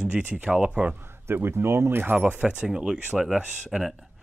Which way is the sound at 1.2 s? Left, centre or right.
Right.